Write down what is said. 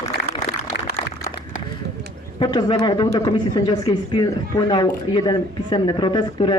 Podczas zawodów do komisji sędziowskiej wpłynął jeden pisemny protest, który